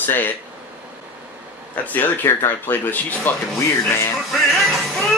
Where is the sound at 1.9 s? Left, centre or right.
Left.